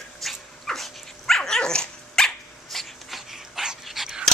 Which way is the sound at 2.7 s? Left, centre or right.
Centre.